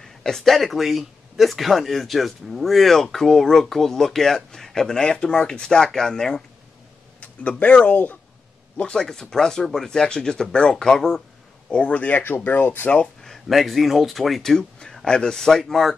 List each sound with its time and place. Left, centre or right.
0.0 s speech: centre
7.2 s speech: left
8.7 s speech: centre
11.7 s speech: left
13.0 s speech: centre